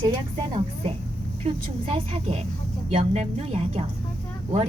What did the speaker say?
재약산 억새, 표충사 사계, 영남루 야경,